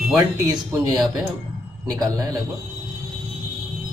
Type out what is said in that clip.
1 teaspoon जो यहाँ पे हम निकालना है लगभग।